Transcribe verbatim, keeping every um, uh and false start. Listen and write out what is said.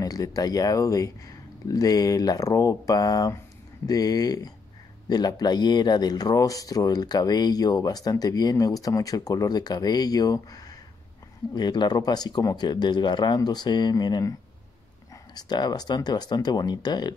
El detallado de, de la ropa, de, de la playera, del rostro, el cabello, bastante bien. Me gusta mucho el color de cabello. Eh, la ropa así como que desgarrándose, miren, está bastante, bastante bonita.